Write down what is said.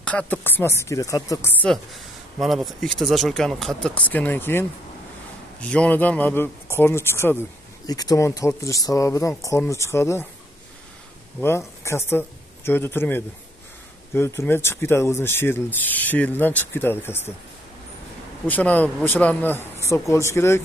Qattiq qismaslik kerak. Qattiq qissa, mana bu ikkita защёлка ni qattiq qisgandan keyin yonidan mana bu qorni chiqadi. Ikki tomon tortilish sababidan qorni chiqadi va kasta joyida turmaydi. Joyida turmaydi, chiqib ketadi, o'zini shelidan chiqib ketadi kasta. O'shalarni hisobga olish kerak.